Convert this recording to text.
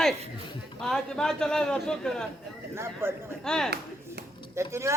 மாத்தி மாத்தி சொல்லாத, தூக்குற. என்ன பண்ணுவேன்? எத்தனையோ.